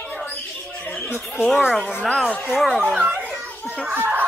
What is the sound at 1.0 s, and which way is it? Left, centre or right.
Speech, left.